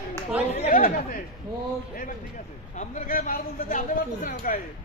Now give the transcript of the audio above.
আপনার গায়ে মারবেন, আপনি মারতেছেন আমার গায়ে।